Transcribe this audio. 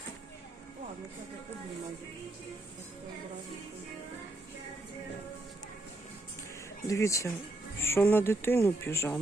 Ладно, сейчас я подумаю. Дивіться, що на дитину піжама.